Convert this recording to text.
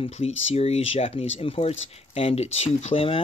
Complete Series Japanese imports, and 2 playmats.